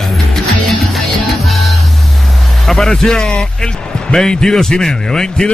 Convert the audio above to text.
Apareció el 22 y medio, 22.